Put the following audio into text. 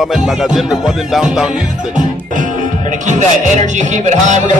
Magazine reporting downtown Houston. We're going to keep that energy, keep it high. We're going